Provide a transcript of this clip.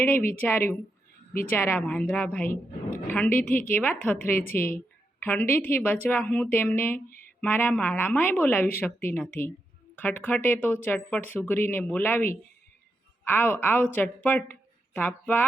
તેણે વિચાર્યું, બિચારા વાંદરાભાઈ ઠંડીથી કેવા થથરે છે. ઠંડીથી બચવા હું તેમને મારા માળામાંય બોલાવી શકતી નથી. ખટખટે તો ચટપટ સુગરીને બોલાવી, આવ આવ ચટપટ, તાપવા.